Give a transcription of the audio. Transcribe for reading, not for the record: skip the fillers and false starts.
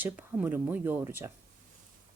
Hamurumu yoğuracağım.